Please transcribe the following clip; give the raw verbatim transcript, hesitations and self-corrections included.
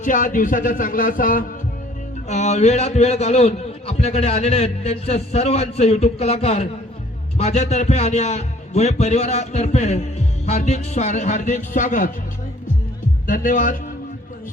च्या दिवसाचा चांगला असा अ, वेळात वेळ घालून आपल्याकडे आलेले आहेत. त्यांच्या सर्वांचं युट्यूब कलाकार माझ्यातर्फे आणि या गोहे परिवारातर्फे हार्दिक स्वा- हार्दिक स्वागत. धन्यवाद.